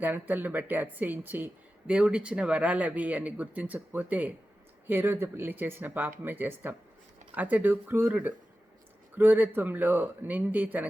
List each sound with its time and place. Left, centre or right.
0.0 s speech: right
1.9 s speech: centre
4.9 s speech: right